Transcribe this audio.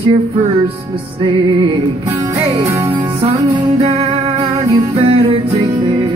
Your first mistake. Hey, sundown, you better take care.